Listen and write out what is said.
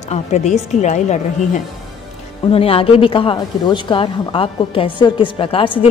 आप प्रदेश की लड़ाई लड़ रहे हैं। उन्होंने आगे भी कहा कि रोजगार हम आपको कैसे और किस प्रकार से।